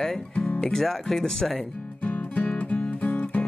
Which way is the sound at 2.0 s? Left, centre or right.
Left.